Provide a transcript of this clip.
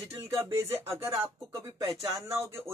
Digital का base है। अगर आपको कभी पहचानना हो कि